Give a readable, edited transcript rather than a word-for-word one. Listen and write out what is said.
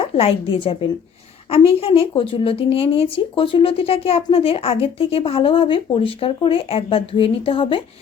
Like দিয়ে যাবেন। আমি এখানে কচুরলতি নিয়ে নিয়েছি। কচুরলতিটাকে আপনাদের আগের থেকে ভালোভাবে পরিষ্কার করে একবার ধুয়ে নিতে হবে।